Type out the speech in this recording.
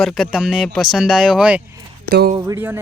Work તમને પસંદ આવ્યો હોય તો વિડીયોને.